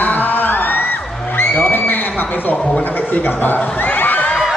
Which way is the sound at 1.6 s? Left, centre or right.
Left.